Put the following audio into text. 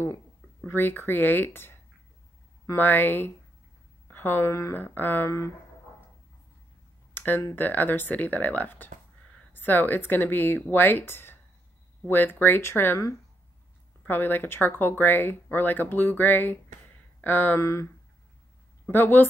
Recreate my home in the other city that I left. So it's going to be white with gray trim, probably like a charcoal gray or like a blue gray. But we'll